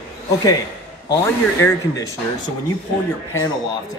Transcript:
Okay, on your air conditioner, so when you pull your panel off to